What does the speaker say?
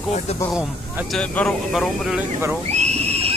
Uit de Baron. Uit de Baron bedoel ik, Baron.